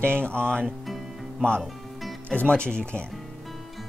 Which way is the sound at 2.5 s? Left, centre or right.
Centre.